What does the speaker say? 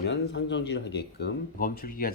상정지를 하게끔 검출기가.